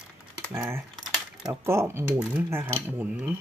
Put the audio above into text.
นะ แล้วก็หมุนนะครับ หมุน